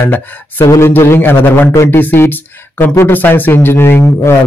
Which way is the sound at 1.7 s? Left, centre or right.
Left.